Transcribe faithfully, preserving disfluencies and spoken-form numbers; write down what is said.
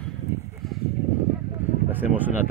Hacemos una